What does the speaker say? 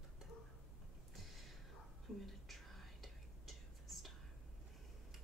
Put that out. I'm gonna try doing two this time.